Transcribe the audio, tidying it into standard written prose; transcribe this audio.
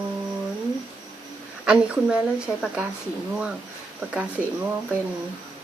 น อันนี้คุณแม่เลือกใช้ปากกาสีม่วง ปากกาสีม่วงเป็น